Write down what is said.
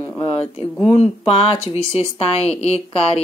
गुण 5 विशेषताएं, एक कार्य।